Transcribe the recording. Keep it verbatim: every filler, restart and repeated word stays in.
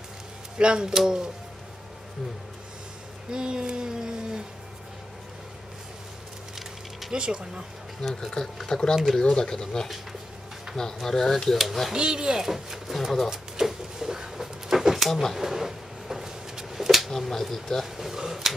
ランド。うん。うーん。どうしようかな。なんかか企んでるようだけどね。まあ悪あがきだよね。リーリエ。なるほど。さんまい。さんまい引いて。